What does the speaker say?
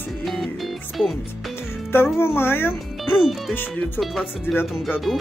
И вспомнить. 2 мая 1929 году.